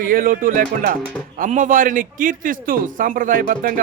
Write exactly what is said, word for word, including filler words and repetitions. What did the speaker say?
ఏ లోటు లేకుండా అమ్మవారిని కీర్తిస్తూ సాంప్రదాయబద్ధంగా.